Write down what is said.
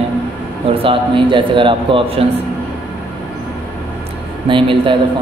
और साथ में ही जैसे अगर आपको ऑप्शंस नहीं मिलता है तो फ़ोन।